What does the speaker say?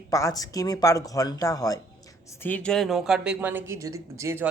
5 কিমি পার ঘন্টা হয়। স্থির জলে নৌকার বেগ মানে কি? যদি যে জল।